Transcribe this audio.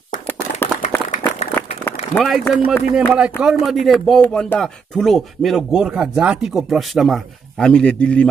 मलाई जन्म दिने, मलाई कर्म दिने बाउभन्दा ठुलो मेरो गोर्खा जातिको प्रश्नमा हामीले दिल्लीमा।